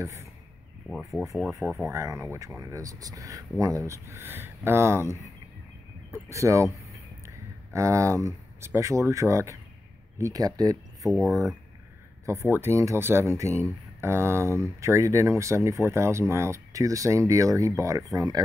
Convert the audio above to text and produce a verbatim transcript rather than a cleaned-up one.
Or four four four four. I don't know which one it is. It's one of those. Um, so, um, special order truck. He kept it for till fourteen, till seventeen. Um, traded in with seventy-four thousand miles to the same dealer he bought it from.